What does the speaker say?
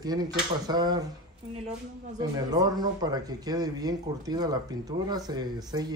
Tienen que pasar en el horno, en el horno para que quede bien curtida la pintura, se selle.